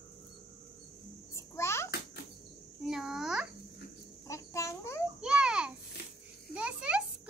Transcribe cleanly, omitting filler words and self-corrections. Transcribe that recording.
Square? No. Rectangle? Yes. This is